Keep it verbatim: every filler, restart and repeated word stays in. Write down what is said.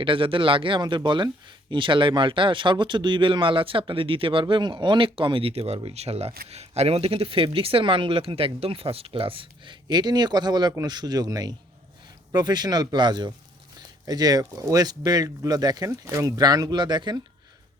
এটা যাদের লাগে আমাদের বলেন, ইনশাল্লাহ এই মালটা সর্বোচ্চ দুই বেল মাল আছে, আপনাদের দিতে পারবো এবং অনেক কমে দিতে পারবো ইনশাল্লাহ। আর এর মধ্যে কিন্তু ফেব্রিক্সের মানগুলো কিন্তু একদম ফার্স্ট ক্লাস, এটা নিয়ে কথা বলার কোনো সুযোগ নাই। প্রফেশনাল প্লাজো, এই যে ওয়েস্ট বেল্টগুলো দেখেন এবং ব্র্যান্ডগুলো দেখেন।